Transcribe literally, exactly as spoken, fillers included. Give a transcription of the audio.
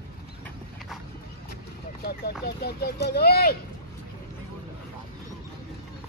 चल चल चल चल चल चल.